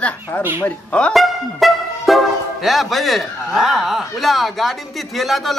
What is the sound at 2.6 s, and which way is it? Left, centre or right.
Speech, centre.